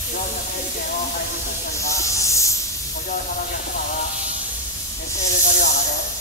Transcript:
乗車整理券を配布いたしております。ご乗車のお客様は SL 乗り場まで。